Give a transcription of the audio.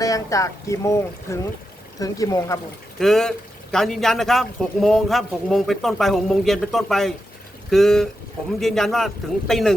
ดงจากกี่โมงถึงกี่โมงครับผม คือการยืนยันนะครับ6โมงครับ6โมงเป็นต้นไป6โมงเย็นเป็นต้นไป คือผมยืนยันว่าถึงตี 1